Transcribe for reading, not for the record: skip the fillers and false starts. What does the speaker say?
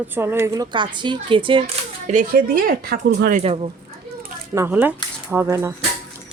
চলো এগুলো কাচি কেচে রেখে দিয়ে ঠাকুর ঘরে যাব, না হলে হবে না।